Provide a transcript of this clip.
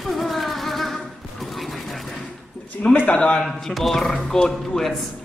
Sì, non mi sta davanti, porco due.